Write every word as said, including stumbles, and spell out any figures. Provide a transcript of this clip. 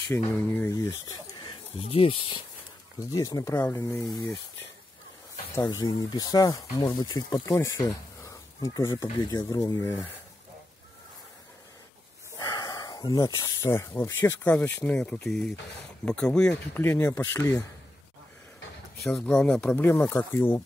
У нее есть здесь, здесь направленные есть. Также и небеса, может быть, чуть потоньше, но тоже побеги огромные. У Начоса вообще сказочные, тут и боковые ответвления пошли. Сейчас главная проблема, как ее.